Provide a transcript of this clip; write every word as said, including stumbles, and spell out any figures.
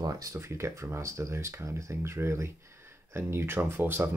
Like stuff you'd get from Asda, those kind of things really. And Neutron four seven.